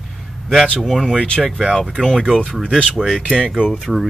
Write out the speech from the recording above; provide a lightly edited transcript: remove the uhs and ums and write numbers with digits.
That's a one-way check valve. It can only go through this way. It can't go through